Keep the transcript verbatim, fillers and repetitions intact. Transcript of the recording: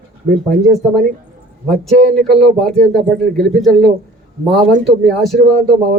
మేము పనిచేస్తామని, వచ్చే ఎన్నికల్లో భారతీయ జనతా పార్టీని గెలిపించడంలో మా వంతు, మీ ఆశీర్వాదంతో మా.